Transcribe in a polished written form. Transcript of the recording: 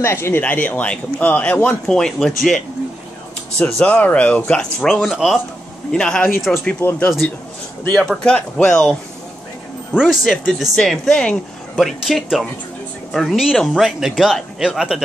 Match ended, I didn't like. At one point, legit, Cesaro got thrown up. You know how he throws people and does the uppercut? Well, Rusev did the same thing, but he kicked him, or kneed him right in the gut. I thought that